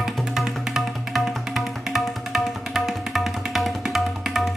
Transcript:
(no speech)